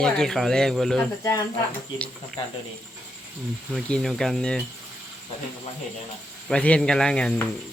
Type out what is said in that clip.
ຍັງກິນເຂົ້າແລງບໍ່ລຸງ? ມາกินนำกันตัวนี้ มากินนำกันเด้อ ประเทศกำลังเฮ็ดหยังน่ะ ประเทศกำลังอัน